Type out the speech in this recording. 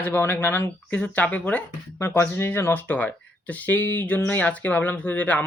বা অনেক নানান কিছু চাপে পড়ে মানে কনসিস্টেন্সিটা নষ্ট হয়। তো সেই জন্যই আজকে ভাবলাম শুধু এটা।